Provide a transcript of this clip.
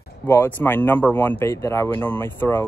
Well, it's my number one bait that I would normally throw.